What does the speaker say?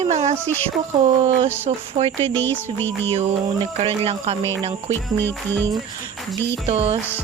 Mga siswa ko! So for today's video, nagkaroon lang kami ng quick meeting dito.